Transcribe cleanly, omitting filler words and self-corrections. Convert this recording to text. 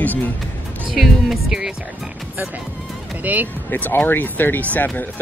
Excuse me. Two mysterious artifacts. Okay. Ready? It's already 37.